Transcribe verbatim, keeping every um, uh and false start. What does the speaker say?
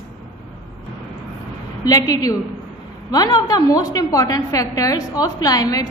Latitude. One of the most important factors of climate.